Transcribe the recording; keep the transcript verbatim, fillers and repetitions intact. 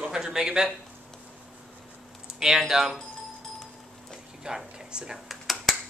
one hundred megabit. And, um, I think you got it. Okay, sit down.